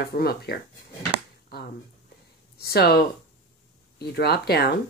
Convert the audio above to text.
Enough room up here. So you drop down.